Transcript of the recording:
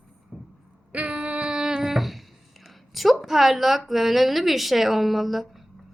Çok parlak ve önemli bir şey olmalı.